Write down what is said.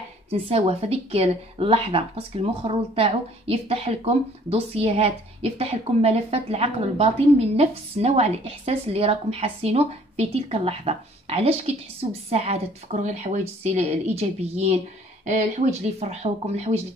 تنساوه في ذيك اللحظة، parce que المخ ال rôle تاعو يفتح لكم دوسيهات، يفتح لكم ملفات العقل الباطن من نفس نوع الإحساس اللي راكم حاسينه في تلك اللحظة. علاش كي تحسوا بالسعادة تفكروا غير الحوايج الايجابيين، الحوايج اللي يفرحوكم، الحوايج اللي.